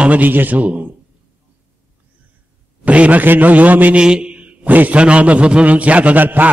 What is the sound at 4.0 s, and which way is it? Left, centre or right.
Mantra, right.